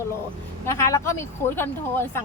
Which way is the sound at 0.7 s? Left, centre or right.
Centre.